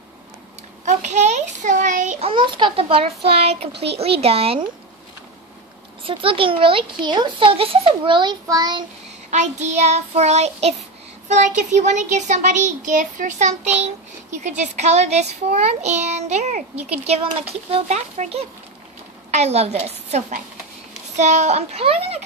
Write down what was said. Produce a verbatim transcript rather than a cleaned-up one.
Okay, so I almost got the butterfly completely done. So it's looking really cute. So this is a really fun idea for like if for like if you want to give somebody a gift or something, you could just color this for them, and there, you could give them a cute little bag for a gift. I love this. It's so fun. So I'm probably gonna